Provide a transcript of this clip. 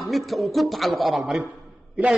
Midka uu ku tacalluqo abaalmarinta. Ilahay.